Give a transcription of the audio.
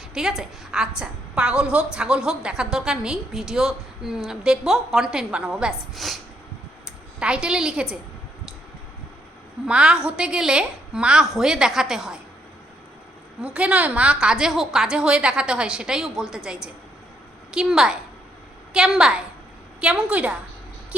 ঠিক আছে? আচ্ছা, পাগল হোক ছাগল হোক দেখার দরকার নেই, ভিডিও দেখবো, কন্টেন্ট বানাবো, ব্যাস। টাইটেলে লিখেছে, মা হতে গেলে মা হয়ে দেখাতে হয়, মুখে নয়, মা কাজে হোক, কাজে হয়ে দেখাতে হয়, সেটাই ও বলতে চাইছে। কিম্বায় কেম্বায় কেমন কইরা?